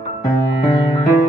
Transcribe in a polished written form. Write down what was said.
(no speech)